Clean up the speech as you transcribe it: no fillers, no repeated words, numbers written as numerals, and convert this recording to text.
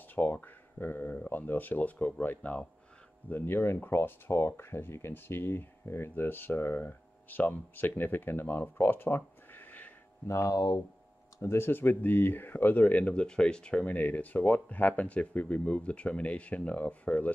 Crosstalk on the oscilloscope right now. The near end crosstalk, as you can see, there's some significant amount of crosstalk. Now, this is with the other end of the trace terminated. So what happens if we remove the termination of, let's